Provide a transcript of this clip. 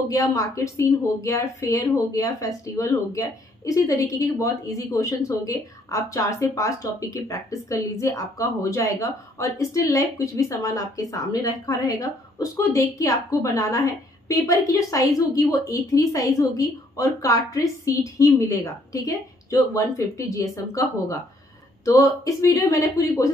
गया, market scene हो गया, फेयर हो गया, फेस्टिवल हो गया, इसी तरीके के बहुत इजी क्वेश्चंस होंगे। आप 4 से 5 टॉपिक की प्रैक्टिस कर लीजिए, आपका हो जाएगा। और स्टिल लाइफ कुछ भी सामान आपके सामने रखा रहेगा, उसको देख के आपको बनाना है। पेपर की जो साइज होगी वो A3 size होगी और कार्ट्रिज सीट ही मिलेगा, ठीक है, जो 150 GSM का होगा। तो इस वीडियो में मैंने पूरी कोशिश